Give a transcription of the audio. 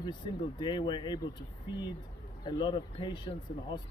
Every single day we're able to feed a lot of patients in hospital.